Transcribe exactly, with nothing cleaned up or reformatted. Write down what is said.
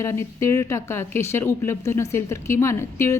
आणि तीळ टाका. केशर उपलब्ध नसेल तर किमान तीळ.